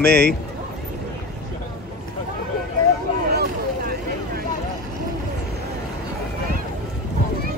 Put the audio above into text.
Me.